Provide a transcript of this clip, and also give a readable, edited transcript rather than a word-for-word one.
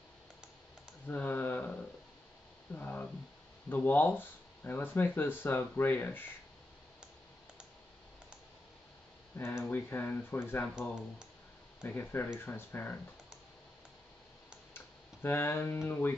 the walls, and let's make this grayish. And we can, for example, make it fairly transparent. Then we